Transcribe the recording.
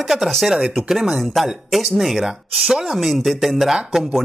Marca trasera de tu crema dental es negra, solamente tendrá componentes.